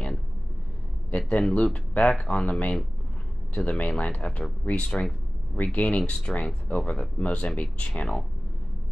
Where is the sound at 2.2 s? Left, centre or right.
Left.